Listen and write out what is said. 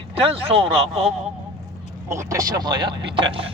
Sonra o muhteşem hayat biter.